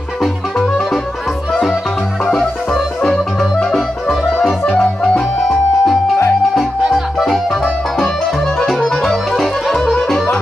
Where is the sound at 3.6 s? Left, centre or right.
Centre.